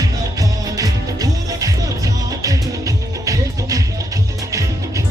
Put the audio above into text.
పాడి ఊరంతా చాటెదము.